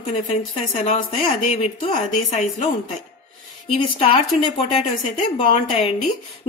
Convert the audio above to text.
French fries ఎలా వస్తాయో అదే విడ్త్ అదే సైజులో ఉంటాయి. ఇవి స్టార్చ్ ఉండే పొటాటోస్ అయితే బాగుంటాయండి.